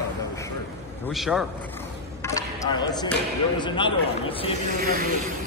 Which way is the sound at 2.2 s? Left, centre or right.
Centre.